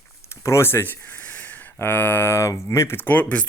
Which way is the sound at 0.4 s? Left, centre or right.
Left.